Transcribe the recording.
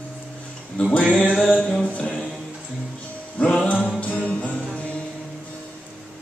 And the way that your fingers run through my hair.